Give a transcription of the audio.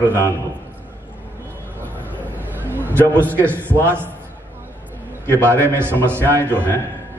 प्रदान हो। जब उसके स्वास्थ्य के बारे में समस्याएं जो हैं।